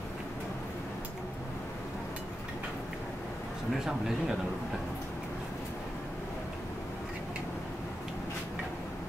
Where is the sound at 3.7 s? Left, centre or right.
Centre.